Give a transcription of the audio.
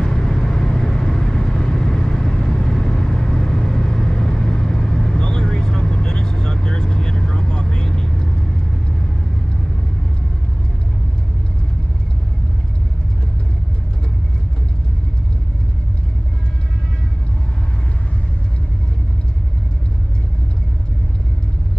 The only reason Uncle Dennis is out there is because he had to drop off Andy.